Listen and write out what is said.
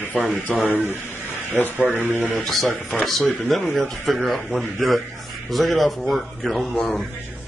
Find the time. But that's probably going to mean I'm going to have to sacrifice sleep. And then we're going to have to figure out when to do it. Because I get off of work and get home around